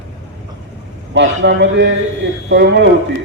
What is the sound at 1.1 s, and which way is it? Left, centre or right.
A man's voice, right.